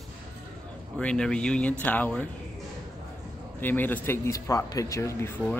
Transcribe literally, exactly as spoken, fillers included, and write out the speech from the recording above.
We're in the Reunion Tower. They made us take these prop pictures before.